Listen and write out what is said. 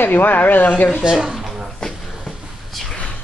If you want, I really don't give a shit.